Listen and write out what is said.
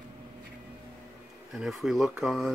And if we look on